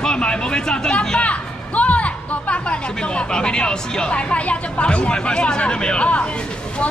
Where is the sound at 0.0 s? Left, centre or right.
Centre.